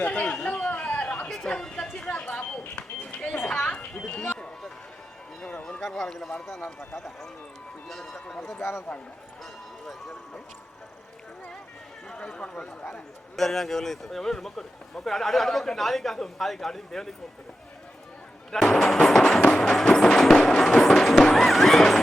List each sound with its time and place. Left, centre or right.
0.0 s chatter: left
1.5 s a sound: centre
5.8 s speech: centre
12.0 s speech: centre
13.3 s speech: centre
18.5 s speech: centre
19.8 s music: centre